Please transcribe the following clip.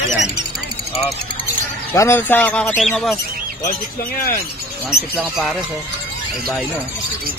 Yan. Gano'n sa kakatel mo, boss? 1.6 lang yan. 1.6 lang ang pares, oh. Ay, buy no.